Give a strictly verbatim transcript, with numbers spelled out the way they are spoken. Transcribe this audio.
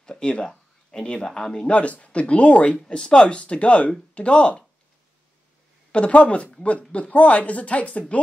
forever and ever. Amen. Notice, the glory is supposed to go to God. But the problem with, with, with pride is it takes the glory.